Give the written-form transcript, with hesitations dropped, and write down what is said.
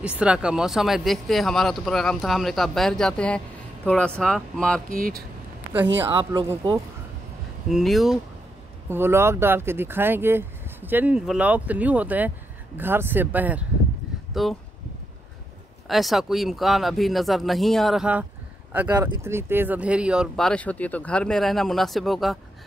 इस तरह का मौसम है। देखते हैं, हमारा तो प्रोग्राम था, हमने कहा बाहर जाते हैं थोड़ा सा मार्केट, कहीं आप लोगों को न्यू व्लॉग डाल के दिखाएंगे। यानी व्लॉग तो न्यू होते हैं घर से बाहर, तो ऐसा कोई इम्कान अभी नज़र नहीं आ रहा। अगर इतनी तेज़ अंधेरी और बारिश होती है तो घर में रहना मुनासिब होगा।